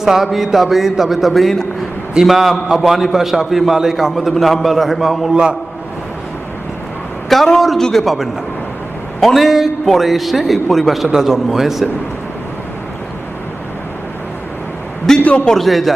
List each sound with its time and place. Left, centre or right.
0.0 s a man's voice: centre
5.3 s a man's voice: centre
7.3 s a sound: centre
7.8 s a man's voice: centre
8.0 s a man's voice: centre
15.2 s a man's voice: left
15.4 s a man's voice: centre